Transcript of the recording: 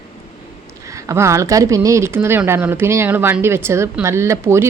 അപ്പോൾ ആൾക്കാർ പിന്നെ ഇരിക്കുന്നതേ ഉണ്ടായിരുന്നുള്ളൂ. പിന്നെ ഞങ്ങൾ വണ്ടി വെച്ചത് നല്ല പൊരി.